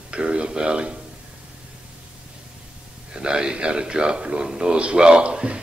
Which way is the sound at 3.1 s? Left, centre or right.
Right.